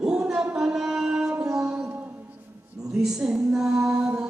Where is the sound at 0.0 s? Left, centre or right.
Centre.